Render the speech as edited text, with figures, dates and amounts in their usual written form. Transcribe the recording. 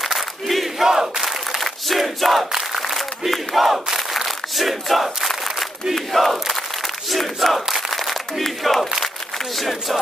Michał Szymczak! Michał Szymczak! Michał Szymczak! Michał Szymczak!